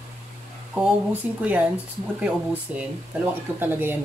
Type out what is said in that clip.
Kung ubusin ko yan, susubukan ko yung ubusin. Dalawang itlog talaga yan.